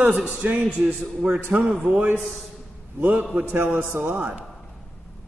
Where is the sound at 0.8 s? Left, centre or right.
Right.